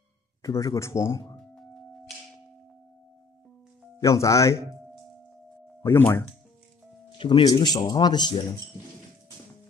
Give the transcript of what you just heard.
这边是个床。靓仔，哎呀妈呀，这怎么有一个小娃娃的鞋呀？